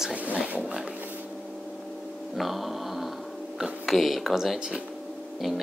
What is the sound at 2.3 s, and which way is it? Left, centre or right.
Music, centre.